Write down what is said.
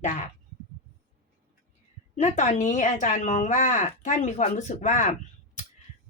ดาบ ณ ตอนนี้อาจารย์มองว่าท่านมีความรู้สึกว่า